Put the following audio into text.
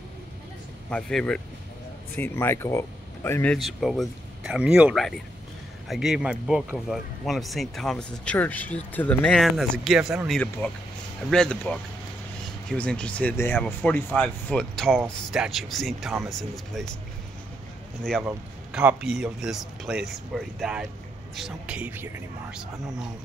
My favorite St. Michael image, but with Tamil writing. I gave my book of one of St. Thomas's church to the man as a gift. I don't need a book. I read the book. He was interested. They have a 45-foot tall statue of St. Thomas in this place. And they have a copy of this place where he died. There's no cave here anymore, so I don't know.